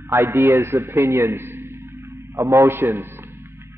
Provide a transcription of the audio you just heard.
Ideas, opinions, emotions.